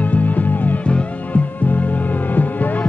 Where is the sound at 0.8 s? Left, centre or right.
Left.